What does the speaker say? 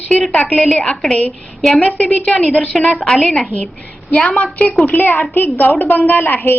टाकलेले आकडे एमएसईबीच्या निदर्शनास आले नाहीत. यामागचे कुठले आर्थिक गौडबंगाल आहे?